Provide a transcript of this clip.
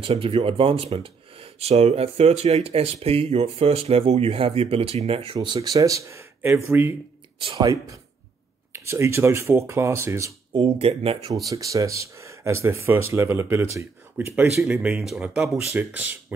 In terms of your advancement. So at 38 SP, you're at first level, you have the ability Natural Success. Every type, so each of those four classes all get Natural Success as their first level ability, which basically means on a double six,